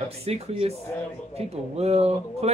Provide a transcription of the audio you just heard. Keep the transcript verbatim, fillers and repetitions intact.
Obsequious. People will.